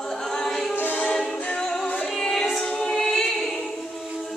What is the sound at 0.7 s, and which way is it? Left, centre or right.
Choir, left.